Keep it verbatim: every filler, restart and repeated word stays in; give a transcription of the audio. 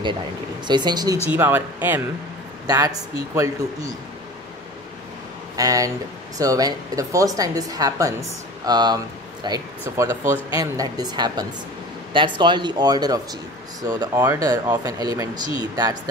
Get identity. So essentially G power m, that's equal to E. And so when the first time this happens, um, right, so for the first m that this happens, that's called the order of G. So the order of an element G, that's the